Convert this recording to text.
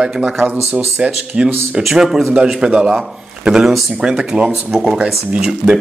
Bike na casa dos seus 7 quilos. Eu tive a oportunidade de pedalar, pedalei uns 50 km, vou colocar esse vídeo depois.